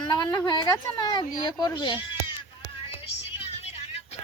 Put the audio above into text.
রান্না বান্না হয়ে গেছে না বিয়ে করবে?